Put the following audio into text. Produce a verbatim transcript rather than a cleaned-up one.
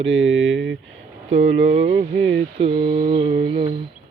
রে তোলো হে তোলো।